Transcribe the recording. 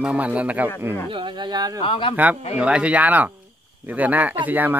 มามันแล้วนะครับ ครับ อยู่ไอชยาเนาะ เดี๋ยวแต่หน้าไอชยามา